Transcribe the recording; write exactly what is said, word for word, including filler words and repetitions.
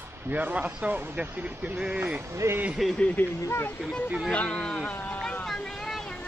Biar masuk udah cilik-cilik. Udah cilik-cilik.